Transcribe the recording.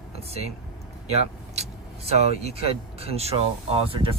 Let's see. Yep. So you could control all of your different.